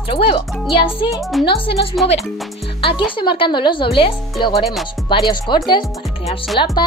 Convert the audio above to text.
Huevo y así no se nos moverá. Aquí estoy marcando los doblez, luego haremos varios cortes para crear solapa.